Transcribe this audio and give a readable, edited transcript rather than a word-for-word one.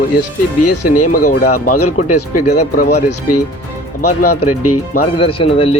SP BS Nemagouda, Bagalkot SP Gadag ಪ್ರಭಾರ SP Amarnath Reddy ಮಾರ್ಗದರ್ಶನದಲ್ಲಿ.